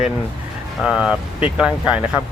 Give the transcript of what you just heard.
ณ ปีกร่างกายนะครับ